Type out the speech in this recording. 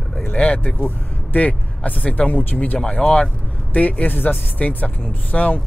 elétrico, ter essa central multimídia maior, ter esses assistentes à condução.